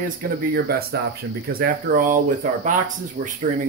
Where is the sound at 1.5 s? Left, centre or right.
Right.